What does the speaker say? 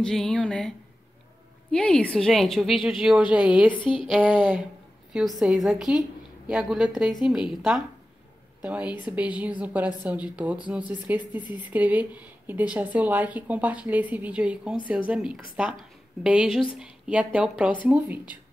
Lindinho, né? E é isso, gente. O vídeo de hoje é esse, é fio 6 aqui e agulha 3,5, tá? Então é isso, beijinhos no coração de todos. Não se esqueça de se inscrever e deixar seu like e compartilhar esse vídeo aí com seus amigos, tá? Beijos e até o próximo vídeo.